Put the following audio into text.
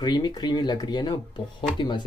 Creamy creamy लग रही है ना, बहुत ही मजे।